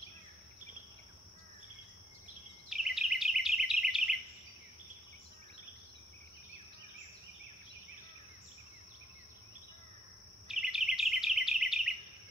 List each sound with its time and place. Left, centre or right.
2.7 s bird vocalization: centre
10.5 s insect: centre